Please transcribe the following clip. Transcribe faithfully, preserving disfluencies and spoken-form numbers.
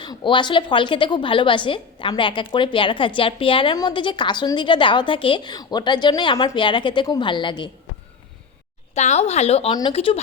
ও আসলে ফল খেতে খুব ভালোবাসে। আমরা এক এক করে পেয়ারা খাচ্ছি, আর পেয়ারার মধ্যে যে কাসুন্দিটা দেওয়া থাকে ওটার জন্যই আমার পেয়ারা খেতে খুব ভালো লাগে। তাও ভালো, অন্য কিছু।